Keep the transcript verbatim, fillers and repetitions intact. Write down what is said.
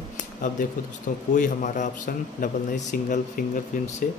अब देखो दोस्तों कोई हमारा ऑप्शन डबल नहीं, सिंगल फिंगरप्रिंट से।